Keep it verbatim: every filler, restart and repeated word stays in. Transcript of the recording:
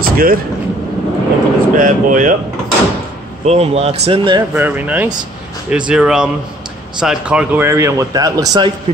It's good. Open this bad boy up. Boom, locks in there. Very nice. Is your um, side cargo area and what that looks like.